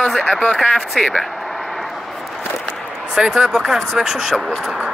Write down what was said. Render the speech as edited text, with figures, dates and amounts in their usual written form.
Ebbe a KFC-be? Szerintem ebbe a KFC-ben sose voltunk.